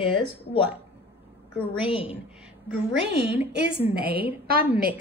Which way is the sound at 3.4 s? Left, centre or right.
Right.